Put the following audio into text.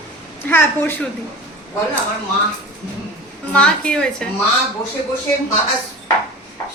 হ্যাঁ, পরশু দিন। বলো আমার মা। মা কি হয়েছে? মা বসে বসে মা।